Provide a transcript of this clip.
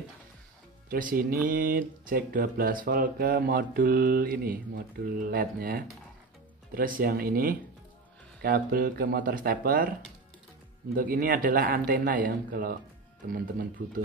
Terus ini jack 12 volt ke modul ini, modul LED-nya. Terus yang ini kabel ke motor stepper. Untuk ini adalah antena ya, kalau teman-teman butuh.